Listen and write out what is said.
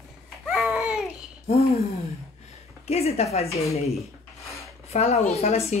O que você tá fazendo aí? Fala, fala assim,